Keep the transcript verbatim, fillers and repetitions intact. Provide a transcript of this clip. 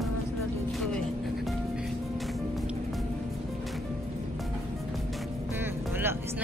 Sila dito eh. Hmm, wala. It's